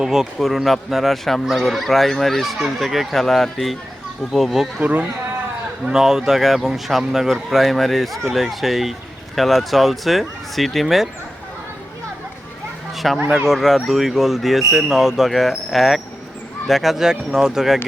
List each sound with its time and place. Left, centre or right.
0.0 s speech: centre
4.8 s speech: right
5.8 s speech: centre
13.0 s speech: centre